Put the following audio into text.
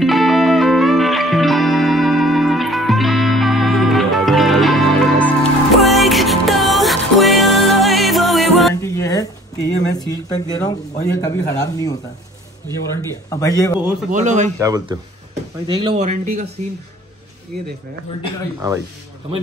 ये आ गया भाई हमारे पास। वारंटी ये है कि ये मैं सील पैक दे रहा हूँ और ये कभी ख़राब नहीं होता। ये वारंटी है। अब भाई ये हो सकता था ना। बोलो भाई। क्या बोलते हो? भाई देख लो वारंटी का सीन, ये देख रहे हैं। हाँ भाई।